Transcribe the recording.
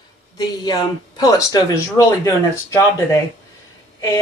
The pellet stove is really doing its job today.